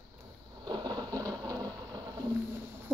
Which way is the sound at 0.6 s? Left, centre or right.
Centre.